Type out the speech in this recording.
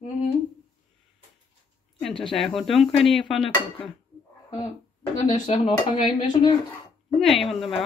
En ze zijn goed donker, die pannenkoeken. Ja, dan is er nog geen mislukt. Nee, want er waren.